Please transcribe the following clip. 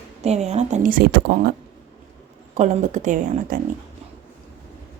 தேவையான தண்ணி சேர்த்துக்கோங்க, குழம்புக்கு தேவையான தண்ணி.